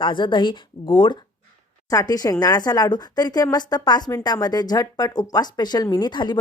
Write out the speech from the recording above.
ताजं दही, गोड साठी शेंगदाण्याचा लाडू. तर इथे मस्त 5 मिनिटामध्ये झटपट उपवास स्पेशल मिनी थाली.